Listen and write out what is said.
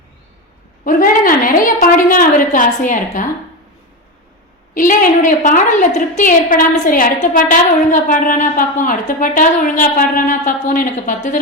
ஒருவேளை நான் நிறைய பாடினா அவருக்கு ஆசையா இருக்கா? இல்லை என்னுடைய பாடல்ல திருப்தி ஏற்படாம சரி அடுத்த பாட்டாவது ஒழுங்கா பாடுறானா பார்ப்போம், அடுத்த பாட்டாவது ஒழுங்கா பாடுறானா பார்ப்போம்னு எனக்கு 10.